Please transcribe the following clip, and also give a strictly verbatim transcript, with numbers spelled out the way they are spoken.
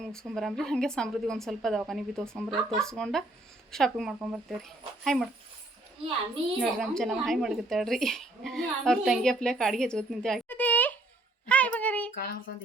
ಮುಗಿಸ್ಕೊಂಬರಾಮ್ರಿ. ಹಾಗೆ ಸಮೃದ್ಧಿ ಒಂದು ಸ್ವಲ್ಪ ದವಾಖಾನೆ ಭೀ ತೋರ್ಸ್ಕೊಂಬರ, ತೋರಿಸ್ಕೊಂಡು ಶಾಪಿಂಗ್ ಮಾಡ್ಕೊಂಬರ್ತೇವೆ ರೀ. ಹಾಯ್ ಮಾಡು. ನೋಡ್ರಿ, ನಮ್ಮ ಚೆನ್ನಮ್ಮ ಹಾಯ್ ಮಾಡ್ಕತ್ತಾಳ್ರಿ. ಅವ್ರ ತಂಗಿ ಅಪ್ಲೆ ಕಾಡಿಗೆ ಹಚ್ಕೋತ ನಿಂತ. ಹಾಯ್ ಬಂಗಾರಿ.